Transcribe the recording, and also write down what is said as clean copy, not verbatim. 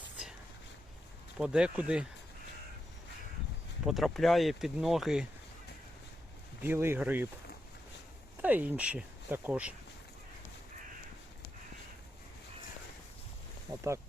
Подекуди потрапляє під ноги білий гриб та інші також. Отак.